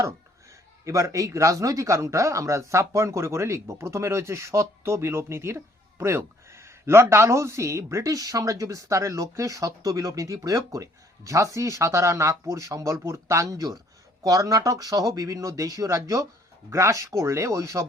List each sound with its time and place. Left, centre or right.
0.9 s speech: right